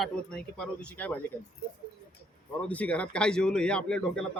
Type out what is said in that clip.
आठवत नाही की परवा दिवशी काय भाजी खाल्ली, परवा दिवशी घरात काय जेवलो, हे आपल्या डोक्याला.